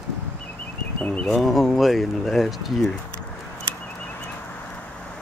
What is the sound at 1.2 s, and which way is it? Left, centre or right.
Speech, centre.